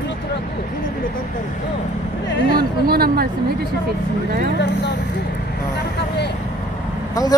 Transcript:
응원 한 말씀 해주실 수 있습니다요? 항상.